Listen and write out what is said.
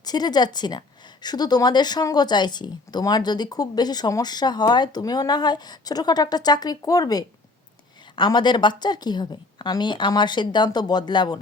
ছেড়ে যাচ্ছি না, শুধু তোমাদের সঙ্গ চাইছি। তোমার যদি খুব বেশি সমস্যা হয় তুমিও না হয় ছোটোখাটো একটা চাকরি করবে। আমাদের বাচ্চার কী হবে? আমি আমার সিদ্ধান্ত বদলাবো না।